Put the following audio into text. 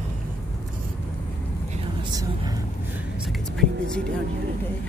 Yeah, so looks like it's pretty busy down here today.